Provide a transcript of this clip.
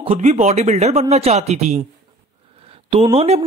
खुद भी body builder बनना चाहती थी, तो उन्होंने अपने